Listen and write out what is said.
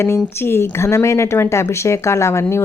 నుంచి ఘనమైనటువంటి అభిషేకాలు అవన్నీ.